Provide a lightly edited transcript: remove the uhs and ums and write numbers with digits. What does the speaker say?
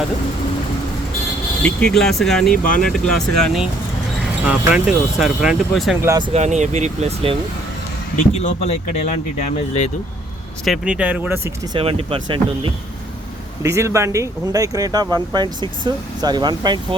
కాదు. Dicky glass కానీ, bonnet glass కానీ, front position glass కానీ ఏవి రీప్లేస్ లేవు. డిక్కీ లోపల ఎక్కడ ఎలాంటి డ్యామేజ్ లేదు. స్టెప్నీ టైర్ కూడా 60-70% ఉంది. డీజిల్ బండి, Hyundai Creta 1.6, sorry, 1.4.